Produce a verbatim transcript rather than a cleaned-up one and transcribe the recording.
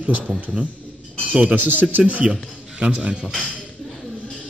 Pluspunkte, ne? So, das ist siebzehn vier. Ganz einfach.